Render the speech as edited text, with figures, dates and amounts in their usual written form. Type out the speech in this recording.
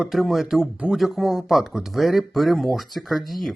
Отримуєте у будь-якому випадку двері переможці крадіїв.